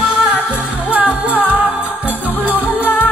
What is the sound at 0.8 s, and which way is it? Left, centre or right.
Music, right.